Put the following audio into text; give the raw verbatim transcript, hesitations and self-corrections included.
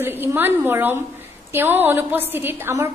ইমান মৰম, তেওঁৰ অনুপস্থিতিত আমাৰ।